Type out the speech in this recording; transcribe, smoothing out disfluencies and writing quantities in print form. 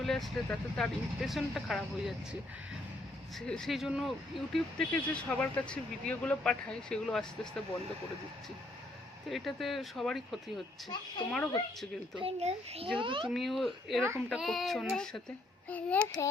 চলে আসলে তাতে তার ইমপ্রেশনটা খারাপ হয়ে যাচ্ছে। সেই জন্য ইউটিউব থেকে যে সবার কাছে ভিডিওগুলো পাঠাই সেগুলো আস্তে আস্তে বন্ধ করে দিচ্ছি। তো এটাতে সবারই ক্ষতি হচ্ছে, তোমারও হচ্ছে কিন্তু, যেহেতু তুমিও এরকমটা করছো অন্যের সাথে।